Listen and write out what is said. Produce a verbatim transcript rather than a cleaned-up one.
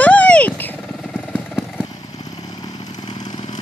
Like.